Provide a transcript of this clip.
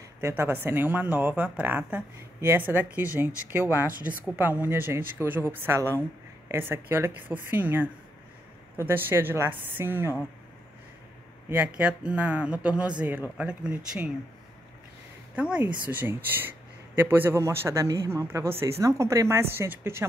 Então, eu tava sem nenhuma nova prata. E essa daqui, gente, que eu acho, desculpa a unha, gente, que hoje eu vou pro salão. Essa aqui, olha que fofinha. Toda cheia de lacinho, ó. E aqui é no tornozelo. Olha que bonitinho. Então, é isso, gente. Depois eu vou mostrar da minha irmã pra vocês. Não comprei mais, gente, porque tinha